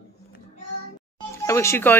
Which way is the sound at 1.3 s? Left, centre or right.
Centre.